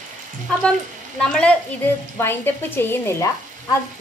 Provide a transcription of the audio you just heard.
അപ്പം നമ്മൾ ഇത് വൈൻഡപ്പ് ചെയ്യുന്നില്ല.